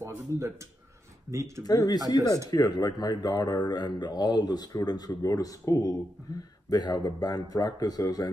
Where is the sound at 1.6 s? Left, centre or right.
Left.